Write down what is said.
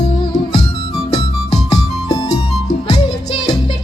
വള്ളിച്ചെരുപ്പിട്ട.